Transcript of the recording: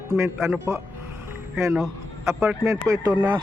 Apartment, ano po? Ayan o. Apartment po ito na.